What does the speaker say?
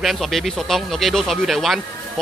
Grams of baby sotong. Okay, those of you that want.